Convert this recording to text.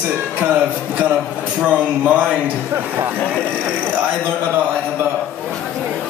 Kind of prone mind. I learned about.